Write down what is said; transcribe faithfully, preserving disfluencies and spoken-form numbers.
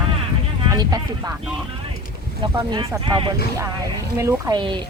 อันนี้ แปดสิบ บาทเนาะ แล้วก็มีสตรอเบอรี่ไอซ์ไม่รู้ใคร